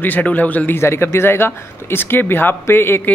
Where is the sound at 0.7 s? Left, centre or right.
Left.